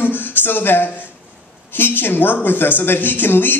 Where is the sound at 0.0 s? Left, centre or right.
Left.